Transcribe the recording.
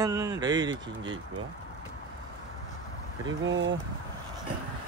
레일이 긴 게 있고요. 그리고.